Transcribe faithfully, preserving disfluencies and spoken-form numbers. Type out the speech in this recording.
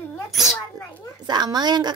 Tuh warnanya. Sama yang.